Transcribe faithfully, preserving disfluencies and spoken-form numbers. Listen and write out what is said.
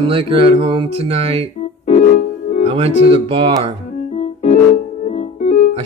Liquor at home tonight. I went to the bar. I